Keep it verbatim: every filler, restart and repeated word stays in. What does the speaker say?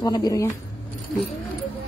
Warna birunya. Nih.